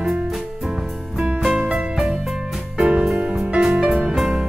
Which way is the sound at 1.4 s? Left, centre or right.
Centre.